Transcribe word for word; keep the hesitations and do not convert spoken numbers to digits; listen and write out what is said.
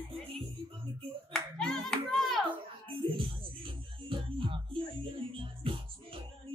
Ready? Let's go!